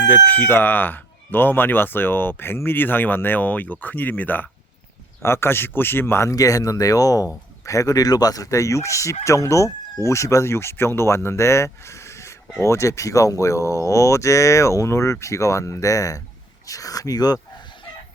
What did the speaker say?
근데 비가 너무 많이 왔어요. 100mm 이상이 왔네요. 이거 큰일입니다. 아카시꽃이 만개했는데요. 100을 일로 봤을 때 60 정도? 50에서 60 정도 왔는데 어제 비가 온 거예요. 어제 오늘 비가 왔는데 참 이거.